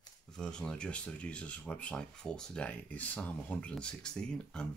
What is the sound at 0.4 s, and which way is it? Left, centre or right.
Speech, centre.